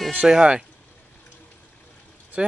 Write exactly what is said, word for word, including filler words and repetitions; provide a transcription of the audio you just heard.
Say hi. Say